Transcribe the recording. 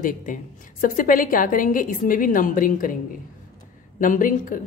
देखते हैं। सबसे पहले क्या करेंगे, इसमें भी नंबरिंग करेंगे। नंबरिंग।